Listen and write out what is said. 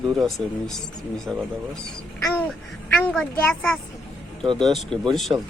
দূর আছে, মিশা কথা বস। আঙ্গ দেশ আছে। তো দেশ কি বরিশাল?